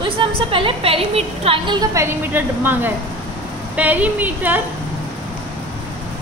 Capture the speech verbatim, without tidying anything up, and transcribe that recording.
तो इसने हमसे पहले पेरीमीटर, ट्रायंगल का पेरीमीटर मांगा है। पेरीमीटर।